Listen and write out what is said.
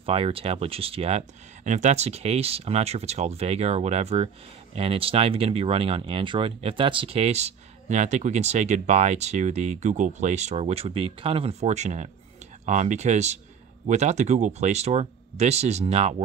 Fire tablet just yet. And if that's the case, I'm not sure if it's called Vega or whatever, and it's not even going to be running on Android. If that's the case, then I think we can say goodbye to the Google Play Store, which would be kind of unfortunate, because without the Google Play Store, this is not